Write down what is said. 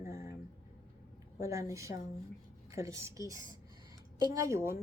Na wala na siyang kaliskis. Eh ngayon,